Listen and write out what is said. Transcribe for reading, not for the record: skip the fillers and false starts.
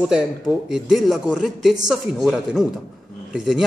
Tempo e della correttezza finora tenuta. Riteniamo.